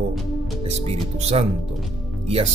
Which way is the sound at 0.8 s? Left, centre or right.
Centre.